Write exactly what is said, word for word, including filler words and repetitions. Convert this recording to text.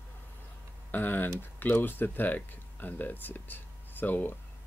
And close the tag, and that's it. So.